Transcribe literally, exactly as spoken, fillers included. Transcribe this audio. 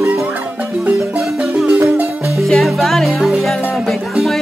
Cɛfarin yɛlɛ bɛ.